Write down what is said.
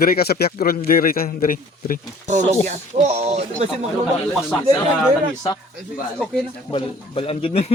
Diri ka sa piyak ron, diri ka, diri, diri. Prolog yan. Oo, di ba siya magrolog? Wasak sa lamisa. Okay na. Balaan jud ni.